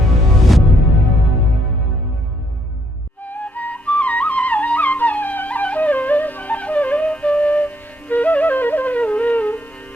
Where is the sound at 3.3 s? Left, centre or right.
Left.